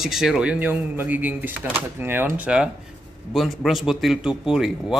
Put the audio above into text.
60, yun yung magiging distance natin ngayon sa bronze bottle to Puri.